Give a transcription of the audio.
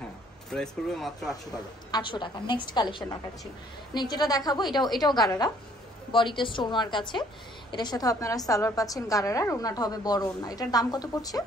হ্যাঁ, প্রাইস পড়বে মাত্র 800 টাকা। 800 টাকা। নেক্সট কালেকশন দেখাচ্ছি। নেক্সট যেটা দেখাবো এটাও গারারা, বডিতে স্টোন ওয়ার্ক আছে। এটার সাথে আপনারা সালোয়ার পাচ্ছেন গারারা, ওড়নাটা হবে বড় ওড়না। এটার দাম কত পড়ছে?